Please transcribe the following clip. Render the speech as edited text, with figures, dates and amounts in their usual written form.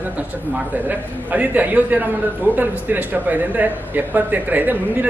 Construct ಮಾಡ್ತಾ ಇದ್ದಾರೆ. ಅದೇ ರೀತಿ ಅಯೋಧ್ಯೆ ರಾಮ ಮಂದಿರದ ಟೋಟಲ್ ವಿಸ್ತೀರ್ಣ ಎಷ್ಟಪ್ಪ ಇದೆ ಅಂದರೆ 70 ಎಕರೆ ಇದೆ. ಮುಂದಿನ.